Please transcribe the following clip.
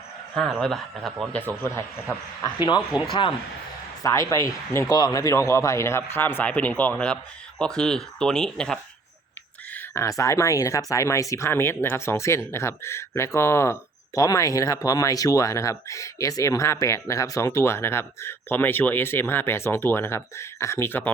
500 บาทนะครับพร้อมจะส่งทั่วไทยนะครับอ่ะพี่น้องผมข้าม สายไปหนึ่งกองนะพี่น้องขออภัยนะครับ ข้ามสายไปหนึ่งกองนะครับ ก็คือตัวนี้นะครับ สายไม้นะครับ สายไม้15 เมตรนะครับสองเส้นนะครับ และก็พร้อมไม้นะครับ พร้อมไม้ Shure นะครับ SM 58นะครับสองตัวนะครับ พร้อมไมค์ Shure SM 58 2ตัวนะครับอ่ะมีกระเป๋า